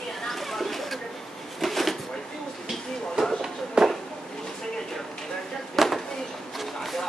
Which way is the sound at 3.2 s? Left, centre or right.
Centre.